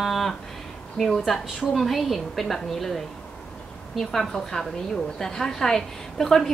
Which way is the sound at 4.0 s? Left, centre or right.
Centre.